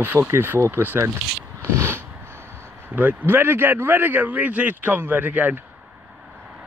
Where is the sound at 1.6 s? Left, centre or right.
Right.